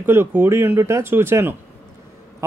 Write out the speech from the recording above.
కూడియుండుట చూచెను.